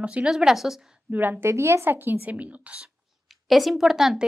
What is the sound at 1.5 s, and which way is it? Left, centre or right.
Speech, right.